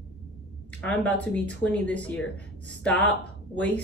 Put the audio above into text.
I'm about to be 20 this year. Stop wasting.